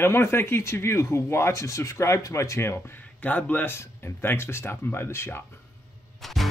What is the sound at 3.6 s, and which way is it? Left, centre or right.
Speech, left.